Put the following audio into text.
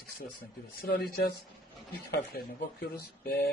Sırasına göre sıralayacağız. İlk harflerine bakıyoruz. B,